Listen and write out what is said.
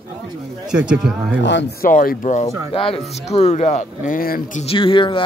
Check, check, check. All right, here we go. I'm sorry, bro. That is screwed up, man. Did you hear that?